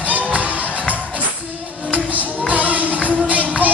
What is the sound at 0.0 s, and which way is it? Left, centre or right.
Music, right.